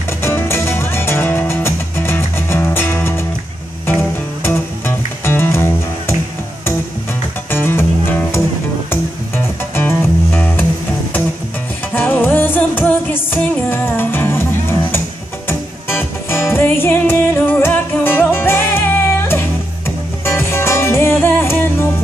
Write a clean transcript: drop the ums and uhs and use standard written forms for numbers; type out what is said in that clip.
I was a boogie singer, playing in a rock and roll band. I never had no.